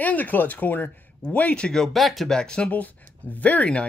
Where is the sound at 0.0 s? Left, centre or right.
Left.